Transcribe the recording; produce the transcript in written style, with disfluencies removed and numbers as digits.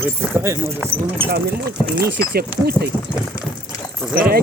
Випікає, може, свину. Та не може, там місяць як кутий. Зразу.